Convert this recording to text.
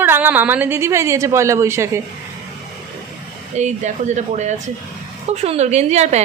রাঙামা মানে দিদিভাই দিয়েছে পয়লা বৈশাখে। এই দেখো যেটা পড়ে আছে, খুব সুন্দর গেঞ্জি আর প্যান্ট।